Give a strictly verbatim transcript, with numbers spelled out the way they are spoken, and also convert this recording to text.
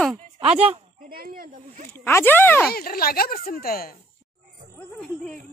आजा आजा, डर लगा बरसम ते।